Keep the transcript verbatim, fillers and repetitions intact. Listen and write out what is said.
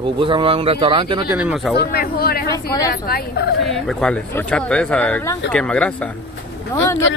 Pupusas en un restaurante no tienen el mismo sabor. Son mejores así de la calle. Sí. ¿Cuáles? Horchata esa, quema grasa. No, no.